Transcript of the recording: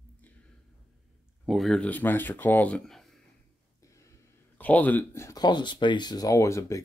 Over here to this master closet. Closet space is always a big